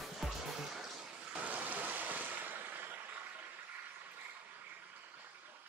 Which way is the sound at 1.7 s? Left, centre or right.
Right.